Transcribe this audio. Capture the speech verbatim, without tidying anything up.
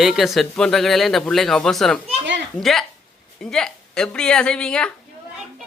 கேக்கை செட் பண்ணுற கடையில இந்த பிள்ளைக்கு அவசரம். இங்கே இங்கே எப்படி செய்வீங்க?